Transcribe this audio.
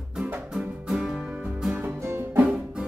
(no speech)